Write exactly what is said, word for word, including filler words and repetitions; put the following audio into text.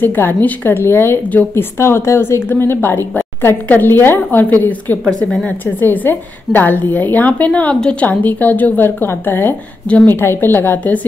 Garnish कर लिया है। जो पिस्ता होता है उसे एकदम मैंने बारीक बारीक कट कर लिया है और फिर इसके ऊपर से मैंने अच्छे से इसे डाल दिया है। यहाँ पे ना आप जो चांदी का जो वर्क आता है जो मिठाई पे लगाते हैं।